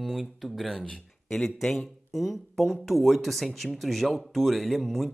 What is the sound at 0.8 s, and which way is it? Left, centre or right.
Speech, centre.